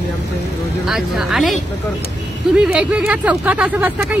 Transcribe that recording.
आमचे रोजीरोटी अच्छा, आणि करतो. तुम्ही वेगवेगळ्या चौकात असं बसता का?